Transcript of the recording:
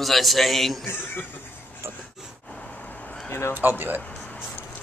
Was I saying? You know? I'll do it.